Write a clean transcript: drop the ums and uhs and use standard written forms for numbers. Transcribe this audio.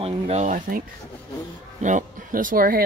Go, I think. Nope. This is where